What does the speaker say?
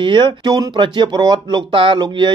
ជូនប្រជាពលរដ្ឋលោកតាលោកយាយ។